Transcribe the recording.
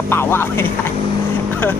ระเป๋าอะไม่ใช่